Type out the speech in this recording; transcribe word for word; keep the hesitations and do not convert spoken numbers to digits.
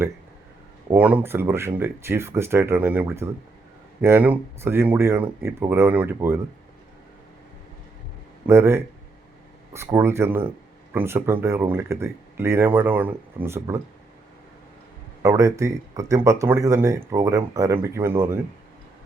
Onam സെലിബ്രേഷന്റെ chief ഗസ്റ്റായിട്ടാണ് എന്നെ വിളിച്ചത്. ഞാനും സജിയും കൂടിയാണ് ഈ പ്രോഗ്രാമിന് വേണ്ടി പോയത്. നേരെ സ്കൂളിൽ ചെന്ന് പ്രിൻസിപ്പലിന്റെ റൂമിലേക്ക് എത്തി. ലീന മാഡമാണ് പ്രിൻസിപ്പൾ. അവിടെ എത്തി കൃത്യം പത്ത് മണിക്ക് തന്നെ പ്രോഗ്രാം ആരംഭിക്കുമെന്ന് പറഞ്ഞു.